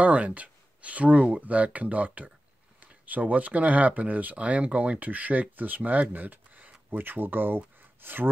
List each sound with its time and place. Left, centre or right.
0.0 s speech: right
5.9 s a sound: right
7.1 s speech: right